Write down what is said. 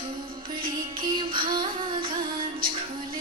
झोपड़ी के भाग आज खुल।